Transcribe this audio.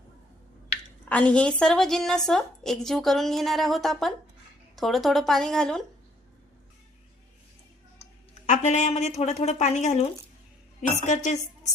आणि हे सर्व जिन्नस एकजीव करून घेणार आहोत आपण थोडं थोडं पाणी घालून. आपल्याला यामध्ये थोडं थोडं पाणी घालून विस्करचे.